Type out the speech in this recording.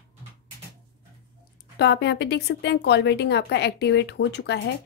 तो आप यहाँ पे देख सकते हैं कॉल वेटिंग आपका एक्टिवेट हो चुका है।